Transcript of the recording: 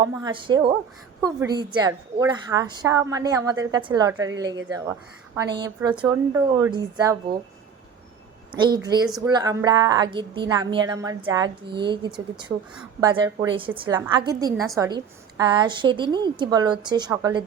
হাসে, ও খুব রিজার্ভ। ওর হাসা মানে আমাদের কাছে লটারি লেগে যাওয়া, মানে প্রচণ্ড রিজার্ভ ও। এই ড্রেসগুলো আমরা আগের দিন আমি আর আমার যা গিয়ে কিছু কিছু বাজার করে এসেছিলাম। আগের দিন না, সরি, সেদিনই কি বলো হচ্ছে সকালের।